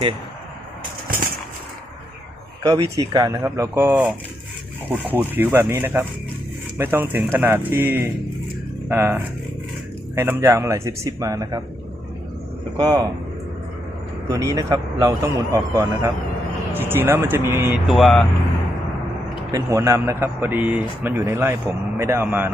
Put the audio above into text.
ก็วิธีการนะครับเราก็ ขูดขูดผิวแบบนี้นะครับ ไม่ต้องถึงขนาดที่ ให้น้ำยางมันไหลซิบๆมานะครับ แล้วก็ ตัวนี้นะครับเราต้องหมุนออกก่อนนะครับ จริงๆแล้วมันจะมีตัว เป็นหัวนำนะครับพอดีมันอยู่ในไร่ผมไม่ได้เอามา